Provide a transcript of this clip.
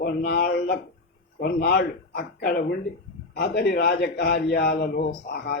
కొన్నాళ్ళు అక్కడ ఉండి అతడి రాజకార్యాలలో సహాయం.